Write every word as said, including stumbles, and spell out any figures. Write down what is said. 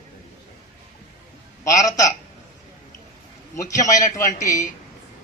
భారత ముఖ్యమైనటువంటి.